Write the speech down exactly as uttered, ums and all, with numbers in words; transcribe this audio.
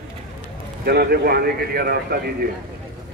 जनाजे को आने के लिए रास्ता दीजिए।